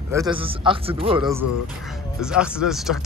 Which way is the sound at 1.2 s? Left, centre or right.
Centre.